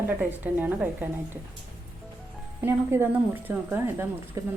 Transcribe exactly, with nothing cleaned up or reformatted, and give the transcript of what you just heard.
നല്ല ടേസ്റ്റ് തന്നെയാണ് കഴിക്കാനായിട്ട്. ഇനി നമുക്കിതൊന്ന് മുറിച്ച് നോക്കാം. ഇതാ മുറിക്കുമ്പോൾ.